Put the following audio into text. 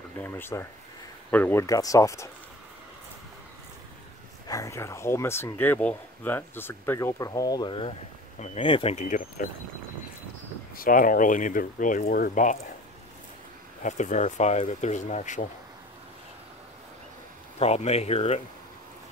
Damage there where the wood got soft. And I got a whole missing gable vent, just a big open hole there. I mean, anything can get up there. So I don't really need to really worry about, have to verify that there's an actual problem. They hear it.